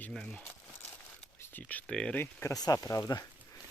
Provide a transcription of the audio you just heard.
Візьмемо ось ці чотири. Краса, правда?